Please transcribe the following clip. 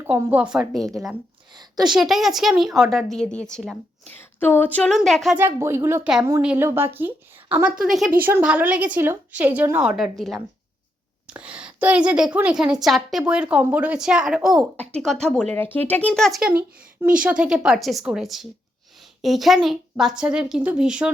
Combo offer পেয়ে গেলাম। তো সেটাই আজকে আমি অর্ডার দিয়ে দিয়েছিলাম। তো চলুন দেখা যাক বইগুলো কেমন এলো বা কি। আমার তো দেখে ভীষণ ভালো লেগেছিলো, সেই জন্য অর্ডার দিলাম। তো এই যে দেখুন, এখানে চারটে বইয়ের কম্বো রয়েছে। আর ও একটি কথা বলে রাখি, এটা কিন্তু আজকে আমি মিশো থেকে পারচেস করেছি। এইখানে বাচ্চাদের কিন্তু ভীষণ।